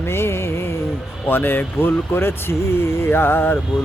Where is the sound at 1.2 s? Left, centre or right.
Left.